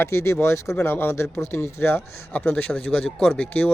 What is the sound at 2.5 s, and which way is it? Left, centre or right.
Speech, left.